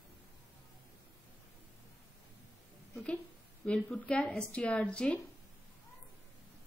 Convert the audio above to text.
Okay, we'll put char strj.